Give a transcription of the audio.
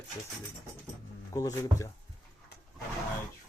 Сидить. Коло жеребця. Навіть.